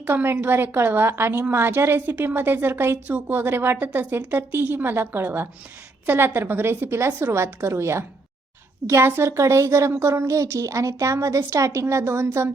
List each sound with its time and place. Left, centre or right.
0.0 s a woman's voice: right